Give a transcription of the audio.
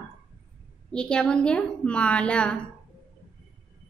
ये क्या बन गया? माला।